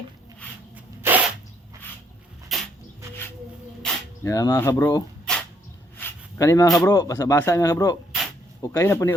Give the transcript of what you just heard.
Ya mga kabro. Kani mga kabro, basa-basa mga kabro. Okay na po ni.